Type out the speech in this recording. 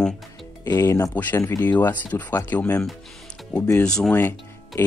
E nan pwochèn videyo a, si toutfwa ke ou menm ou bezwen.